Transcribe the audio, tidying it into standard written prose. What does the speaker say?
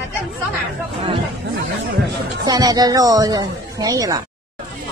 现在这肉便宜了。